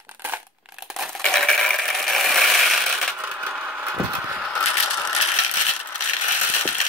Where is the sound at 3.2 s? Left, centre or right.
Right.